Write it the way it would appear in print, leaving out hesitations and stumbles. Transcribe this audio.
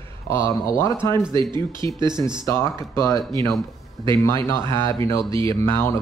A lot of times they do keep this in stock, but you know, they might not have, you know, the amount of